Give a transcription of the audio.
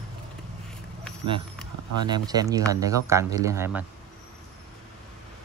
Nè, thôi anh em xem như hình để có cần thì liên hệ mình.